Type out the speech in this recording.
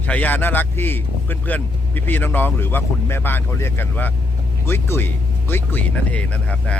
ฉายาน่ารักที่เพื่อนๆ พี่ๆ น้องๆ หรือว่าคุณแม่บ้านเขาเรียกกันว่า กุ้ยกุยกุ้ยกุยนั่นเองนะครับนะ